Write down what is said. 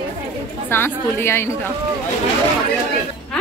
सांस फूल गया इनका।